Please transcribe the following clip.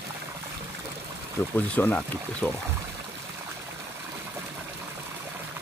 Deixa eu posicionar aqui, pessoal.